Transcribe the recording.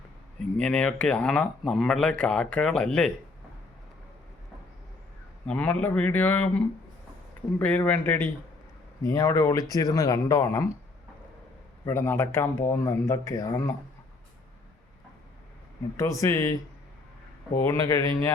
ഇങ്ങനെയൊക്കെയാണ് നമ്മളെ കാക്കകളല്ലേ. നമ്മളുടെ വീഡിയോ പേര് വേണ്ടേടി. നീ അവിടെ ഒളിച്ചിരുന്ന് കണ്ടോണം ഇവിടെ നടക്കാൻ പോകുന്ന എന്തൊക്കെയാന്ന്. മുട്ടൂസി ഊണ് കഴിഞ്ഞ്.